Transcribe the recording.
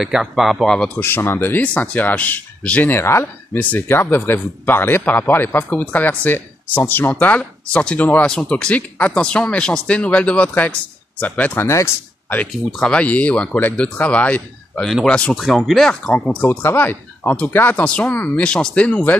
Les cartes par rapport à votre chemin de vie, c'est un tirage général, mais ces cartes devraient vous parler par rapport à l'épreuve que vous traversez. Sentimentale, sortie d'une relation toxique, attention, méchanceté nouvelle de votre ex. Ça peut être un ex avec qui vous travaillez ou un collègue de travail, une relation triangulaire rencontrée au travail. En tout cas, attention, méchanceté nouvelle.